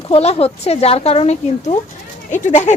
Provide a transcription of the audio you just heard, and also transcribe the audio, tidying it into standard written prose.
খোলা হচ্ছে, যার কারণে কিন্তু একটু দেখাই।